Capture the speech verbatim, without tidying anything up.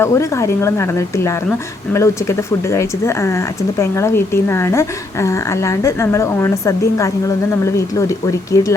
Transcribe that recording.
ഒരു കാര്യങ്ങളും നടന്നിട്ടില്ലായിരുന്നു. നമ്മൾ ഉച്ചക്കത്തെ ഫുഡ് കഴിച്ചത് അച്ഛന്റെ പെങ്ങളെ വീട്ടിൽ നിന്നാണ്. അല്ലാണ്ട് നമ്മൾ ഓണസദ്യയും കാര്യങ്ങളൊന്നും നമ്മൾ വീട്ടിൽ ഒരു ഒരുക്കിയിട്ടില്ല.